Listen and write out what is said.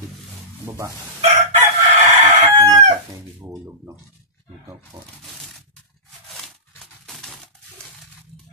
Baba. Saka natin siya ihulog, no? Ito po.